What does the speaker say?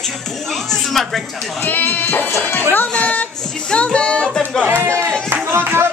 This is my break time. Go, Max! Go, Max! Let them go. Come on,